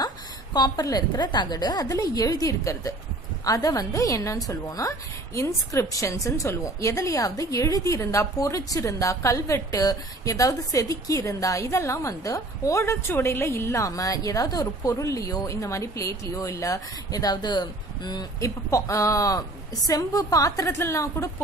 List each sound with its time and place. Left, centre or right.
0.0 s a sound: left
0.8 s a woman's voice: left
18.4 s a woman's voice: left